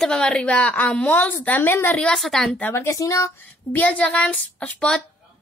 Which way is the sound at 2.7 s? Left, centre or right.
Left.